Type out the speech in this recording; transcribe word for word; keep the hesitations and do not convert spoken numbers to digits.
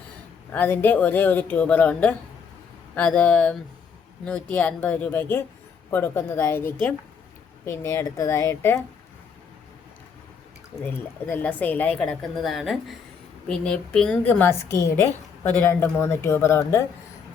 അതിന്റെ ഒരേ ഒരു ട്യൂബറുണ്ട്. അത് നൂറ്റി അൻപത് രൂപയ്ക്ക് കൊടുക്കുന്നതായിരിക്കും. പിന്നെ അടുത്തതായിട്ട് ഇതില്ല, ഇതെല്ലാം സെയിലായി കിടക്കുന്നതാണ്. പിന്നെ പിങ്ക് മസ്കിയുടെ ഒരു രണ്ട് മൂന്ന് ട്യൂബറുണ്ട്.